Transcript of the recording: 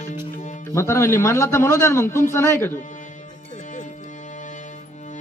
म्हातारा म्हणली, मानला तर म्हणू द्या ना, मग तुमचं नाही का तो?